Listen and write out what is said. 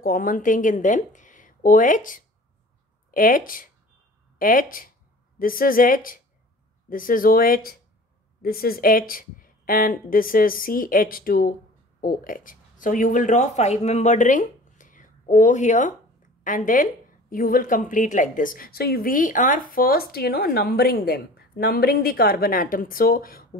Common thing in them, OH, H, H, this is H, this is OH, this is H, and this is CH2OH. So you will draw 5-membered ring, O here, and then you will complete like this. So we are first, you know, numbering them, numbering the carbon atom. So